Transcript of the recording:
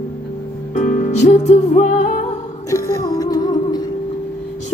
Je veux te voir dedans.